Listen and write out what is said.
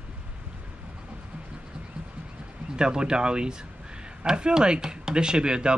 Double dollies. I feel like this should be a double.